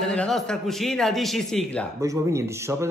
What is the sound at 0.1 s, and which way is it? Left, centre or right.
A man's voice, centre.